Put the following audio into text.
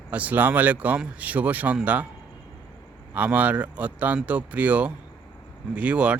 আসসালামু আলাইকুম, শুভ সন্ধ্যা। আমার অত্যন্ত প্রিয় ভিউয়ার্স।